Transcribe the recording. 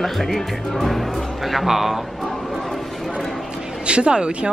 很认真。大家好。迟早有一天。